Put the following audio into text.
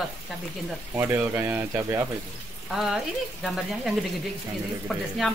Cabai gendot. Model kayak cabai apa itu? Ini gambarnya yang gede-gede segini, pedesnya.